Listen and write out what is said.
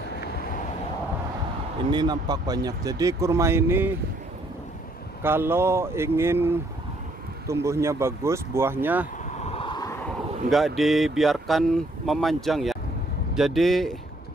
Ini nampak banyak. Jadi kurma ini kalau ingin tumbuhnya bagus, buahnya nggak dibiarkan memanjang ya. Jadi